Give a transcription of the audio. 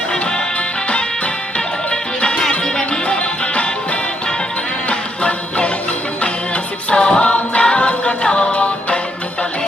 จีบค่ะจีบแบบนี้ลูก วันเพ็ญเดือน12น้ำก็นองเต็มตลิ่ง